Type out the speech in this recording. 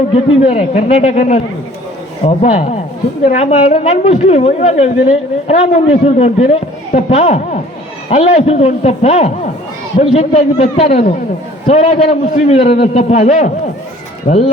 ಗೆದ್ದಿದ್ದಾರೆ ಕರ್ನಾಟಕನಲ್ಲಿ. ಒಬ್ಬ ಸುಮ್ಮನೆ ರಾಮ ಹೇಳಿದ್ರೆ ನಾನು ಮುಸ್ಲಿಂ, ಇವಾಗ ಹೇಳ್ತೀನಿ ರಾಮನ ಹೆಸರು ತಗೊಂತೀನಿ, ತಪ್ಪಾ? ಅಲ್ಲ ಹೆಸರು ತಗೊಂಡು ತಪ್ಪಾ? ಭವಿಷ್ಯತ್ತಾಗಿ ಭಕ್ತ ನಾನು. ಸಾವಿರಾರು ಜನ ಮುಸ್ಲಿಂ ಇದ್ದಾರೆ, ತಪ್ಪ ಅದು? ಎಲ್ಲ.